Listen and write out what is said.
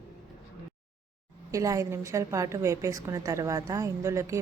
ఇలా 5 నిమిషాల పాటు వేపేసుకున్న తర్వాత ఇందులోకి